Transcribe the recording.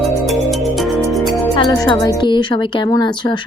Hello সবাইকে, সবাই কেমন আছো? আশা